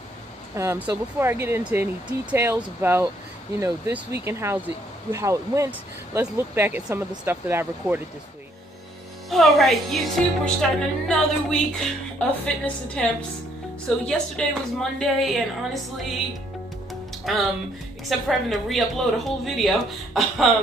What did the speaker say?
So before I get into any details about, you know, this week and how it went, let's look back at some of the stuff that I recorded this week. All right, YouTube, we're starting another week of fitness attempts. So yesterday was Monday, and honestly, except for having to re-upload a whole video,